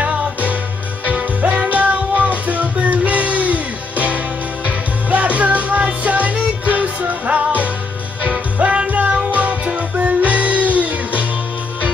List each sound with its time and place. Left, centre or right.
0.0 s music: right
8.8 s music: right